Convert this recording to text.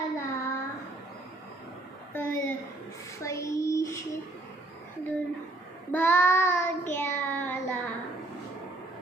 पैसे दुर्भाग्याला.